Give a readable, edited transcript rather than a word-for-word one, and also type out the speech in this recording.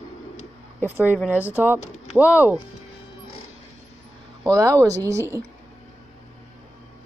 If there even is a top. Whoa! Well, that was easy.